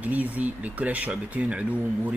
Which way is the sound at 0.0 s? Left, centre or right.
Right.